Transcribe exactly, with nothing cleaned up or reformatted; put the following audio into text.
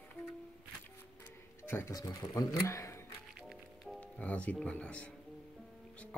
Ich zeige das mal von unten. Da sieht man das.